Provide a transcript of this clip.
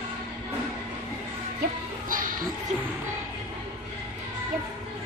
Yep. Yep.